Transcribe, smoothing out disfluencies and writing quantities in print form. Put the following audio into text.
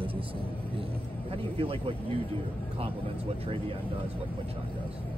So, yeah. How do you feel like what you do complements what TreVeyon does, what Quinshon does?